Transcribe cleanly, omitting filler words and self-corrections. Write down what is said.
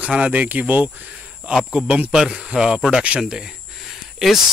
खाना दें कि वो आपको बम्पर प्रोडक्शन दे। इस